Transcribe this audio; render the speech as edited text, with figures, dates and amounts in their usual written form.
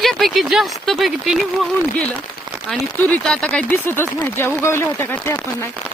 त्यापैकी जास्त पैकी तिने वाहून गेलं आणि तुरीचं आता काही दिसतच नाही. ज्या उगवल्या होत्या का त्या पण नाही.